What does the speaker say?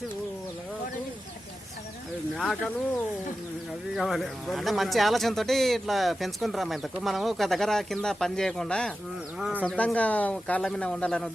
అవి మేకలు అవి కావాలి. అంటే మంచి ఆలోచనతోటి ఇట్లా పెంచుకుంటాం. ఇంతకు మనం ఒక దగ్గర కింద పని చేయకుండా సొంతంగా కాళ్ళ మీద ఉండాలని.